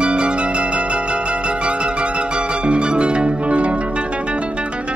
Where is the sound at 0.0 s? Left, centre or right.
Right.